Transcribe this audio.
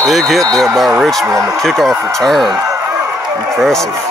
Big hit there by Richmond on the kickoff return. Impressive.